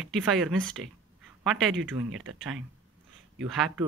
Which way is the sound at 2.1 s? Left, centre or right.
Right.